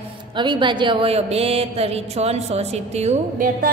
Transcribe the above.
અવિભાજ્ય અવયવ 2 તરી 6 100 સિત્યુ 42.